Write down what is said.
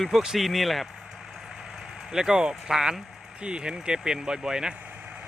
พวกซีนนี่แหละครับ แล้วก็ผลานที่เห็นแกเปลี่ยนบ่อยๆนะ